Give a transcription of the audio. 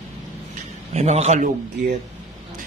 Ay mga kalugit.